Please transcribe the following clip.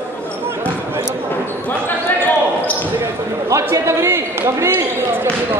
Chodźcie do gry, do gry!